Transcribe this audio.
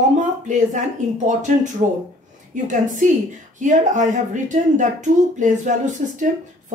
Comma plays an important role. You can see here I have written the two place value system.